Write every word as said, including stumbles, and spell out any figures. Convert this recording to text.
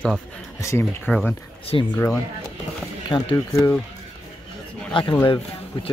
Stuff. I see him grilling. I see him grilling. Count Dooku. I can live with just.